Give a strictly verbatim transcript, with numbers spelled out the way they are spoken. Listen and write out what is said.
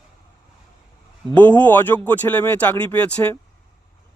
বহু অযোগ্য ছেলে মেয়ে চাকরি পেয়েছে।